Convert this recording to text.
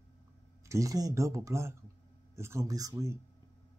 You can't double block them. It's going to be sweet.